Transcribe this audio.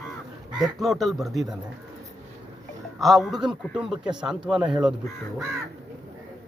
Death ನೋಟಲ್ಲಿ ಬರೆದಿದ್ದಾನೆ. ಆ ಹುಡುಗನ ಕುಟುಂಬಕ್ಕೆ ಸಾಂತ್ವನ ಹೇಳೋದು ಬಿಟ್ಟು.